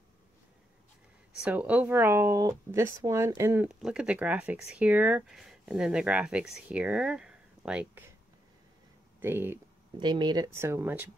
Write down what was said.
So overall, this one, and look at the graphics here, and then the graphics here, like they made it so much.